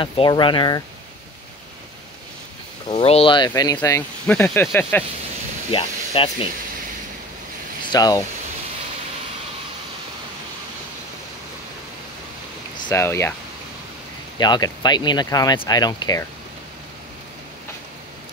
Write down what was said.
4Runner, Corolla, if anything. Yeah, that's me. So yeah. Y'all could fight me in the comments, I don't care.